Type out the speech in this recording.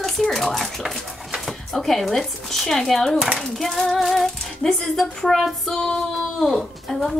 The cereal, actually. Okay, let's check out who we got. This is the pretzel. I love